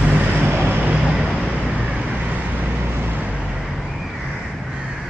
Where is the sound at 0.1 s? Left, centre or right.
Right.